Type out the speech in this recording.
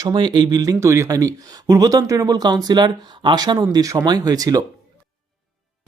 সময় এই বিল্ডিং তৈরি হয়নি। পূর্বতন তৃণমূল কাউন্সিলর আশা নন্দীর সময় হয়েছিল।